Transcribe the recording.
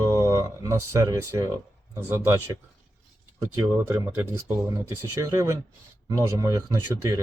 На сервісі за датчик хотіли отримати 2,5 тисячі гривень. Множимо їх на 4.